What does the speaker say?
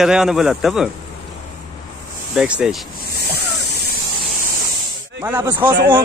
Jarayoni bo'ladi-da bu. Backstage. Mana biz hozir 10.